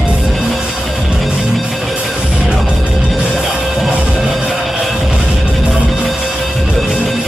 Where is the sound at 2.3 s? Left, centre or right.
Centre.